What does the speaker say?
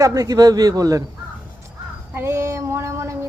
আপনি কিভাবে বিয়ে করলেন? আরে মনে মনে।